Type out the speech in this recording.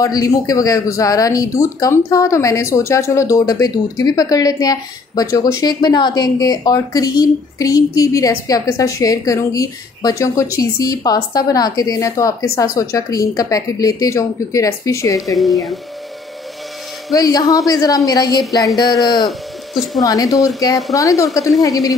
और लीमू के बगैर गुजारा नहीं। दूध कम था तो मैंने सोचा चलो 2 डब्बे दूध के भी पकड़ लेते हैं, बच्चों को शेक बना देंगे। और क्रीम की भी रेसिपी आपके साथ शेयर करूंगी। बच्चों को चीज़ी पास्ता बना के देना है तो आपके साथ सोचा क्रीम का पैकेट लेते जाऊं क्योंकि रेसिपी शेयर करनी है। वेल, यहाँ पे ज़रा मेरा ये ब्लेंडर कुछ पुराने दौर का है, पुराने दौर का तो नहीं है कि मेरी।